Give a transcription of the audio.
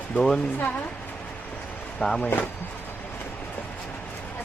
2 6 महिने.